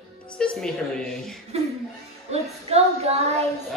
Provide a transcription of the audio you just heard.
This is me hurrying. Let's go, guys.